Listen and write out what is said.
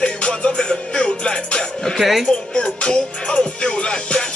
Day ones, I'm in the field like that. Okay. Phone for a fool, I don't deal like that.